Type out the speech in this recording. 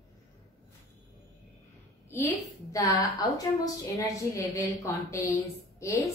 If the outermost energy level contains S